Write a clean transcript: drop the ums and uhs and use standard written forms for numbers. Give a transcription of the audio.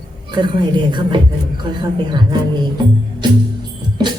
ค่อยๆเดินเข้าไปกันค่อยเข้าไปหาลาลี